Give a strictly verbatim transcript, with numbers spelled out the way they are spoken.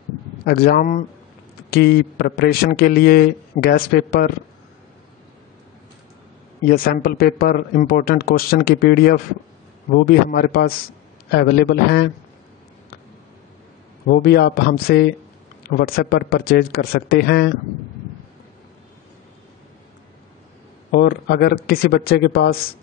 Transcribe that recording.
Exam की preparation के लिए गैस पेपर या sample paper, important question की P D F वो भी हमारे पास अवेलेबल हैं, वो भी आप हमसे व्हाट्सएप पर परचेज कर सकते हैं। और अगर किसी बच्चे के पास।